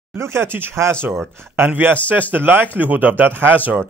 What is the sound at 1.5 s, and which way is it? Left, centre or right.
A man's voice, right.